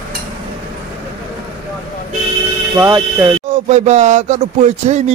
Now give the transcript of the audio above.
Pait tæ. O paidbah, kat u poi cheini.